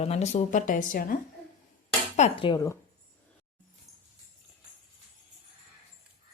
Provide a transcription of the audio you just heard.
നല്ല സൂപ്പർ ടേസ്റ്റാണ്. അപ്പം അത്രയേ ഉള്ളൂ.